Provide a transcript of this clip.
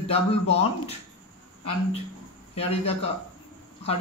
Double bond, and here is the